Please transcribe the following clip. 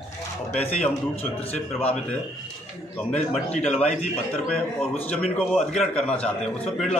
और वैसे ही हम डूब क्षेत्र से प्रभावित है, तो हमने मट्टी डलवाई थी पत्थर पे और उस ज़मीन को वो अधिग्रहण करना चाहते हैं, उसमें पेड़।